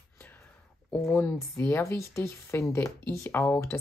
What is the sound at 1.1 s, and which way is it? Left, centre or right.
Speech, left.